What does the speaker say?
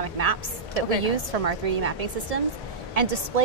maps that we use from our 3D mapping systems and display